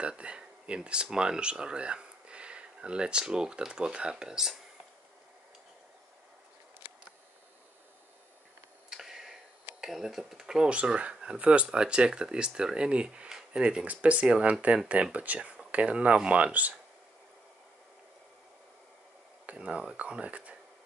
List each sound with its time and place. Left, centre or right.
0.0 s speech: centre
8.9 s tick: centre
9.8 s speech: centre; by 16.7 s right
19.4 s speech: right